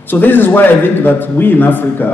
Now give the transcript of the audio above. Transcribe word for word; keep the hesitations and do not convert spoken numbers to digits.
So this is why I think that we in Africa